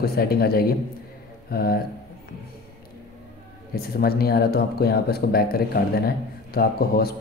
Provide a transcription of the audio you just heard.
कुछ सेटिंग आ जाएगी। जैसे समझ नहीं आ रहा तो आपको यहाँ पर इसको बैक करके काट देना है। तो आपको